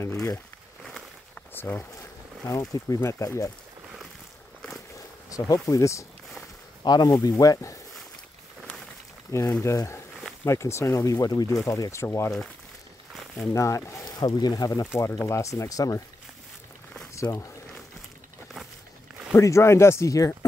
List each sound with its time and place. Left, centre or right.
1.5 s speech: left
2.4 s speech: left
4.9 s speech: left
6.8 s speech: left
7.1 s speech: left
9.3 s speech: left
11.6 s speech: left
13.4 s speech: left
14.0 s speech: left
15.0 s speech: left
17.1 s speech: left
19.3 s speech: left